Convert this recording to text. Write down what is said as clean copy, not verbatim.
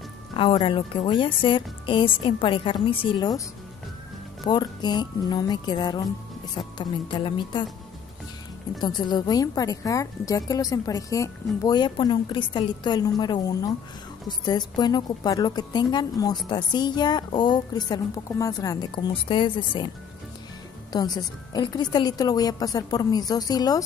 Ahora lo que voy a hacer es emparejar mis hilos porque no me quedaron exactamente a la mitad. Entonces los voy a emparejar. Ya que los emparejé, voy a poner un cristalito del número 1. Ustedes pueden ocupar lo que tengan, mostacilla o cristal un poco más grande, como ustedes deseen. Entonces el cristalito lo voy a pasar por mis dos hilos.